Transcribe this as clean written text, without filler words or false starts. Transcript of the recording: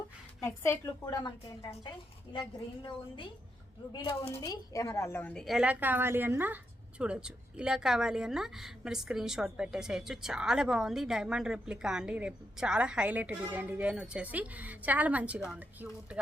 Neck సెట్లు కూడా మనకి ఏంటంటే ఇలా గ్రీన్లో ఉంది, రూబీలో ఉంది, ఎమరాల్లో ఉంది. ఎలా కావాలి అన్నా చూడొచ్చు. ఇలా కావాలి అన్నా మీరు స్క్రీన్ షాట్ పెట్టేసేయచ్చు. చాలా బాగుంది. డైమండ్ రెప్లికా అండి. రేపు చాలా హైలైట్ డిజైన్ వచ్చేసి చాలా మంచిగా ఉంది, క్యూట్గా.